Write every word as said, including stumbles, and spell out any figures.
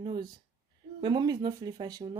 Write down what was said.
Knows. When mommy is not feeling fine, she will not.